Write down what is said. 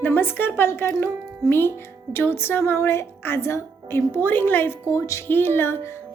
नमस्कार पालकांनो, मी ज्योत्स्ना मावळे, as a empowering life coach, healer.